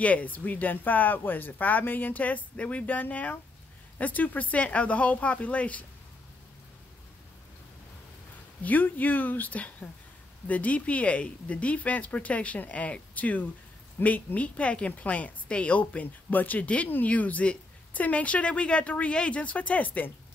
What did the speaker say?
Yes, we've done 5 million tests that we've done now. That's 2% of the whole population. You used the DPA, the Defense Protection Act, to make meatpacking plants stay open, but you didn't use it to make sure that we got the reagents for testing.